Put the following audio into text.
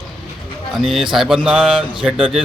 आणि साहेबांना झेड दर्जे.